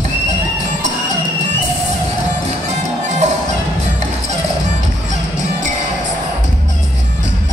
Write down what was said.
(no speech)